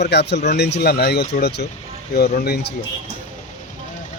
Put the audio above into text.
Capsule 2 ఇంచులు అన్న. ఇగో చూడొచ్చు, ఇగో 2 ఇంచులు.